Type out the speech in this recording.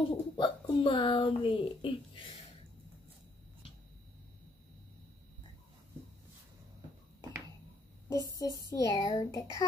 Mommy. This is yellow, the